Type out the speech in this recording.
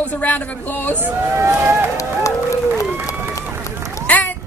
A round of applause. And